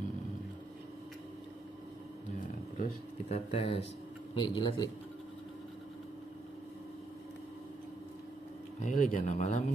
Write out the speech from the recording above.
Nah, terus kita tes. Li, jilat, Li. Ayo, Li, jangan lama-lama.